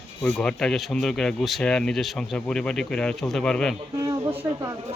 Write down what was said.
ওই ঘরটাকে সুন্দর করে গুছিয়ে নিজের সংসার পরিপাটি করে আর চলতে পারবেন? হ্যাঁ, অবশ্যই পারবো।